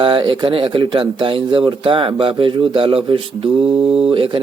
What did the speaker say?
এখানে একালি টান, তাইন জবর তা, বা পেশ বু, দাল পেশ দু, এখানে।